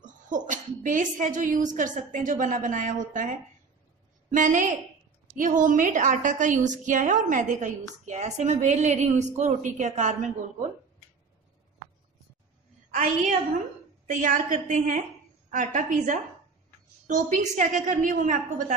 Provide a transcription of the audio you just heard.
Base है जो use कर सकते हैं, जो बना बनाया होता है। मैंने ये होममेड आटा का यूज़ किया है और मैदे का यूज़ किया है। ऐसे मैं बेल ले रही हूँ इसको रोटी के आकार में गोल गोल। आइए अब हम तैयार करते हैं आटा पिज़्ज़ा। टॉपिंग्स क्या क्या करनी है वो मैं आपको बता।